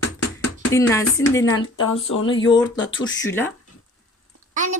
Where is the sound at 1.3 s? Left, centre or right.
Centre.